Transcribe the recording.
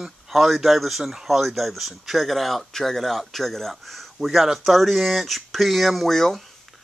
Harley Davidson, Harley Davidson. Check it out, check it out, check it out. We got a 30-inch PM wheel.